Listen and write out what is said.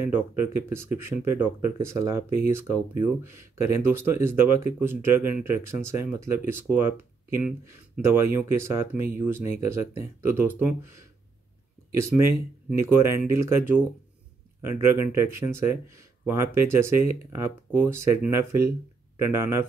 Doctor के prescription पे, doctor के सलाह पे ही इसका उपयोग करें। दोस्तों इस दवा के कुछ ड्रग इंटरेक्शंस हैं, मतलब इसको आप किन दवाइयों के साथ में यूज़ नहीं कर सकते हैं। तो दोस्तों इसमें निकोरैंडिल का जो ड्रग इंटरेक्शंस है वहाँ पे जैसे आपको सेडनाफिल, टंडाना।